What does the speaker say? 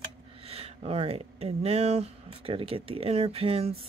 All right, and now I've got to get the inner pins.